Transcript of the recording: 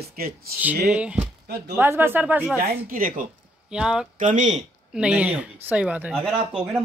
इसके 6। तो बस बस सर, बस। डिजाइन की देखो यहाँ कमी नहीं है, सही बात है। अगर आप कहोगे ना।